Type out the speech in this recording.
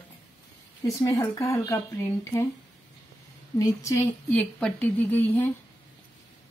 इसमें हल्का हल्का प्रिंट है, नीचे एक पट्टी दी गई है।